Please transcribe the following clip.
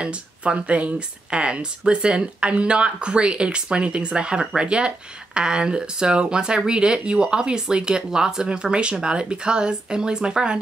And fun things. And listen, I'm not great at explaining things that I haven't read yet. And so once I read it, you will obviously get lots of information about it because Emily's my friend.